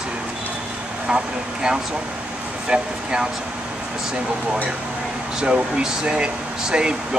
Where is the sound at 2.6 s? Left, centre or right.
Centre.